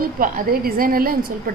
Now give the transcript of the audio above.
ಸ್ವಲ್ಪ ಅದೇ ಡಿಸೈನಲ್ಲೇ ಒಂದು ಸ್ವಲ್ಪ.